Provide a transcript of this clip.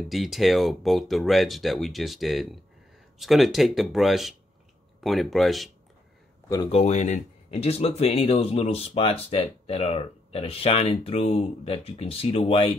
Detail both the reds that we just did. I'm just going to take the brush, pointed brush, I'm going to go in and just look for any of those little spots that are shining through, that you can see the white.